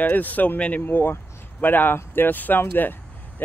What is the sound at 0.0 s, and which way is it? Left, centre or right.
Speech, left.